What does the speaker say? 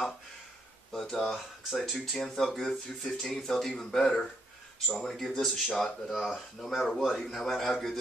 But like I say, 210 felt good, 215 felt even better. So I'm going to give this a shot. But no matter what, even no matter how good